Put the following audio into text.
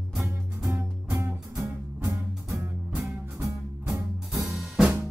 (no speech)